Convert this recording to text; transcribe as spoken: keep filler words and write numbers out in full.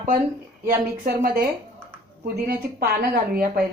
आपण या मिक्सरमध्ये पुदिन्याची पानं घालूया पहिला.